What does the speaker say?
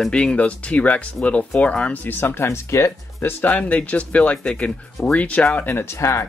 And being those T-Rex little forearms you sometimes get, this time they just feel like they can reach out and attack.